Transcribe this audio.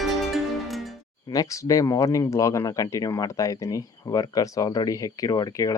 Next day morning ವ್ಲಾಗನ್ನು continue ಮಾಡ್ತಾ ಇದ್ದೀನಿ. Workers already ಹೆಕ್ಕಿರೋ ಅಡಿಕೆಗಳ.